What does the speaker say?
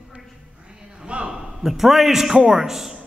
The praise chorus.